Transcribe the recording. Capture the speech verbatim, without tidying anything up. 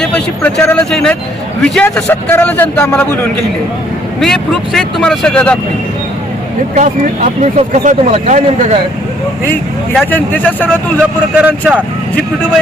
पैसे प्रचाराला जाई नाहीत, विजयाच्या सत्काराला जनता आम्हाला बोलवून गेली. मी हे प्रूफ सहित तुम्हाला सगळं दाखवेन. इतका आत्म- आत्मविश्वास कसा आहे तुम्हाला? काय नेमकं काय? ही ह्या जनतेच्या, सर्व तुळजापूरकरांच्या जी पिटूबाई.